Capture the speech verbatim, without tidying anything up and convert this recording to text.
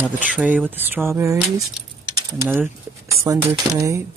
Have a tray with the strawberries, another slender tray.